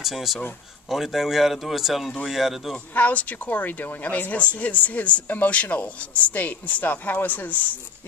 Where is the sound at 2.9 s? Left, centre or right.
Left.